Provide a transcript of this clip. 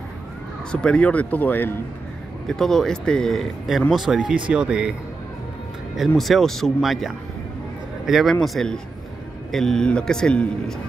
Superior de todo este hermoso edificio de el Museo Soumaya. Allá vemos lo que es el